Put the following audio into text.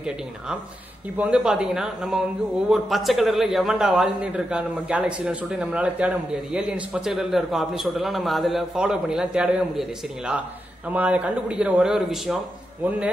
கேட்டிங்கன்னா, இப்போ வந்து பார்த்தீங்கன்னா நம்ம வந்து ஒவ்வொரு பச்சை கலரில் எவன்டா வாழ்ந்துட்டு இருக்கா நம்ம கேலக்சிலன்னு சொல்லிட்டு நம்மளால தேட முடியாது. ஏலியன்ஸ் பச்சை கலரில் இருக்கும் அப்படின்னு சொல்லிட்டுலாம் நம்ம அதில் ஃபாலோ பண்ணிலாம் தேடவே முடியாது, சரிங்களா? நம்ம அதை கண்டுபிடிக்கிற ஒரே ஒரு விஷயம் ஒன்று.